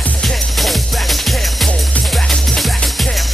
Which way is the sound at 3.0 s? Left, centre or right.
Centre.